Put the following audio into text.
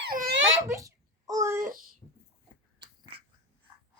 Oy.